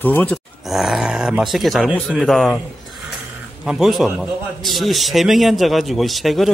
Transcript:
두 번째. 아, 맛있게 잘 먹습니다. 한번 보이소, 세 명이 앉아가지고 세 그릇.